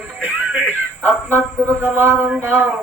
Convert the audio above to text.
అస్మద్గురు సమారంభాం.